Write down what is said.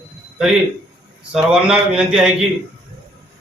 तरी सर्वांना विनंती आहे की.